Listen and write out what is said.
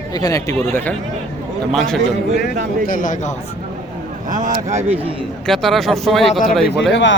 এখানে একটি গরু দেখেন, এটা মাংসের জন্য। ক্রেতারা সবসময় এই কথাটাই বলে।